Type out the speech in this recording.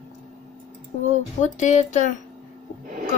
Вот это.